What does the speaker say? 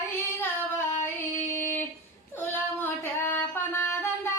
ग बाई, तुला मोठ्या पणा.